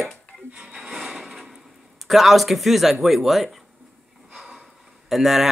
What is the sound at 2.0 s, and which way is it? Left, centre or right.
Speech, centre.